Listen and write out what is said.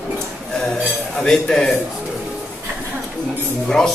Avete un grosso